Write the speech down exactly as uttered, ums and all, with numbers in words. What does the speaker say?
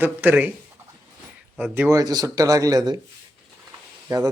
दप्तर आहे. दिवाळीच्या सुट्ट्या लागल्या तर आता.